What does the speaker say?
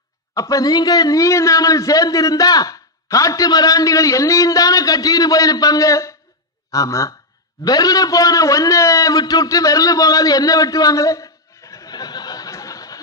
அப்ப நீங்க நாங்களும் சேர்ந்து இருந்தா காட்டு மராண்டிகள் என்னையும் தானே கட்டின்னு போயிருப்பாங்க. ஆமா, விரலு போன ஒன்ன விட்டு விட்டு விரலு போகாது என்ன வெட்டுவாங்களே.